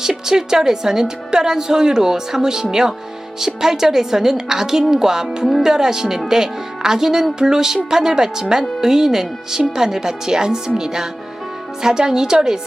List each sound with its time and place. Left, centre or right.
0.0 s a woman's voice: right